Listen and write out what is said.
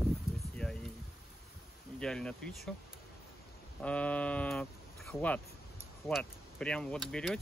То есть я ей идеально твичу. Хват. Прям вот берете.